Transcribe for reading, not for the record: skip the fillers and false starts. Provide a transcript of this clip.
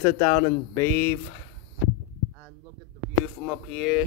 Sit down and bathe and look at the view from up here.